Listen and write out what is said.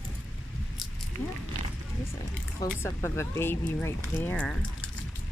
Yeah, here's a close-up of a baby right there.